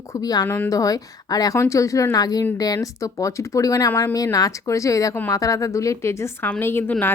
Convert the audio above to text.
খুবই আনন্দ হয়। আর এখন চলছিল নাগিন ড্যান্স, তো প্রচুর পরিমাণে আমার মেয়ে নাচ করেছে। ওই দেখো মাথা টাথা দুলে স্টেজের সামনেই কিন্তু নাচ।